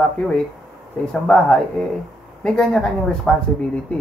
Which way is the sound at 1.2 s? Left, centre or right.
Centre.